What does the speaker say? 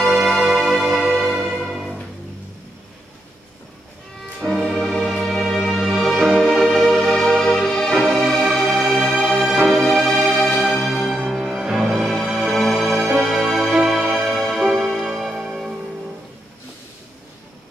(no speech)